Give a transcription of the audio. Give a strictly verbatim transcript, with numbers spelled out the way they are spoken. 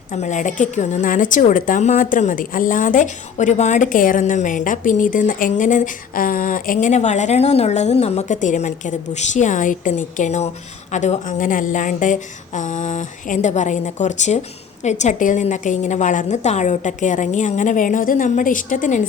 നമ്മൾ ഇടയ്ക്കൊക്കെ ഒന്ന് നനച്ചു കൊടുത്താൽ മാത്രം മതി, അല്ലാതെ ഒരുപാട് കെയറൊന്നും വേണ്ട. പിന്നെ ഇത് എങ്ങനെ എങ്ങനെ വളരണമെന്നുള്ളത് നമുക്ക് തീരുമാനിക്കാം. അത് ബുഷിയായിട്ട് നിൽക്കണോ അതോ അങ്ങനെ അല്ലാണ്ട് എന്താ പറയുന്നത്, കുറച്ച് ചട്ടിയിൽ നിന്നൊക്കെ ഇങ്ങനെ വളർന്ന് താഴോട്ടൊക്കെ ഇറങ്ങി അങ്ങനെ വേണോ, അത് നമ്മുടെ ഇഷ്ടത്തിനനുസരിച്ച്.